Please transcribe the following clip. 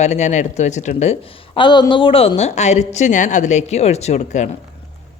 ഞാൻ എടുത്തു വെച്ചിട്ടുണ്ട്. അതൊന്നുകൂടെ ഒന്ന് അരിച്ച് ഞാൻ അതിലേക്ക് ഒഴിച്ചു കൊടുക്കുകയാണ്.